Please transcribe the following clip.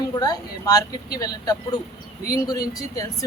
కూడా మార్కెట్కి వెళ్ళేటప్పుడు దీని గురించి తెలిసి.